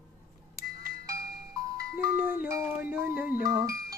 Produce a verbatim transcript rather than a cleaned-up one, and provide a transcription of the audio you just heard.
Ля-ля-ля, ля-ля-ля.